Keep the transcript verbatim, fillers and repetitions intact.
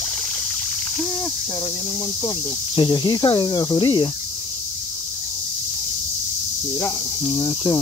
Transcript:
Ah, pero viene un montón de. Es que aquí sale la orilla. Mira. Mira, qué.